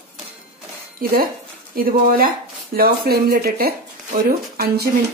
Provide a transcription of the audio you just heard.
ഇത് ഇതുപോലെ ലോ ഫ്ലെയിമിലിട്ടിട്ട് ഒരു 5 മിനിറ്റ്.